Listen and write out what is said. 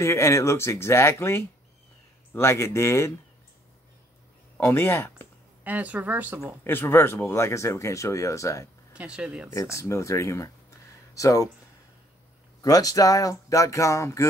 And it looks exactly like it did on the app. And it's reversible. It's reversible, but like I said, we can't show the other side. Can't show the other side. It's military humor. So, gruntstyle.com,